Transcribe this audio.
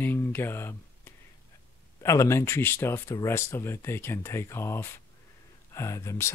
Elementary stuff, the rest of it they can take off themselves.